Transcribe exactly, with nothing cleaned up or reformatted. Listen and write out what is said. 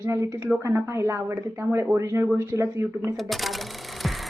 ओरिजिनॅलिटीच लोकांना पाहायला आवडते, त्यामुळे ओरिजिनल गोष्टीलाच यूट्यूबने सध्या प्राधान्य.